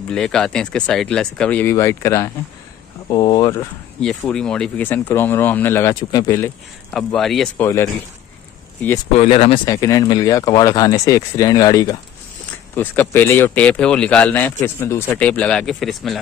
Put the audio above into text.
Black आते हैं इसके साइड ग्लास का कवर, ये भी वाइट कराए हैं। और ये पूरी मॉडिफिकेशन क्रोम रोम हमने लगा चुके हैं पहले। अब बारी है स्पॉइलर की। ये स्पॉइलर हमें सेकंड हैंड मिल गया कबाड़ खाने से, एक्सीडेंट गाड़ी का। तो इसका पहले जो टेप है वो निकालना है, फिर इसमें दूसरा टेप लगा के फिर इसमें लगा।